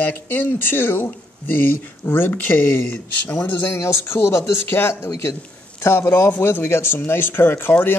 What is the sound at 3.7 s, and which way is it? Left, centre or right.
Speech, left.